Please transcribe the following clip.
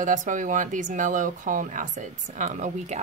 That's why we want these mellow, calm acids, a weak